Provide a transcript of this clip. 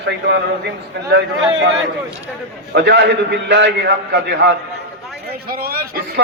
শাইতানির রাজিম, বিসমিল্লাহির রহমানির রহিম। ওয়াজাহিদু ফিল্লাহি হাক্কা জিহাদ।